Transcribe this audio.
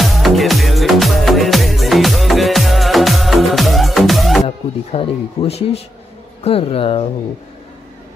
के दिल परदेसी हो गया। तो मैं आपको दिखाने की कोशिश कर रहा हूँ।